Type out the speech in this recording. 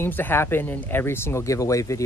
Seems to happen in every single giveaway video.